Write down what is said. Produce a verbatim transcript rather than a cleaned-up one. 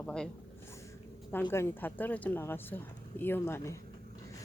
봐요. 난간이 다 떨어져 나가서 위험하네.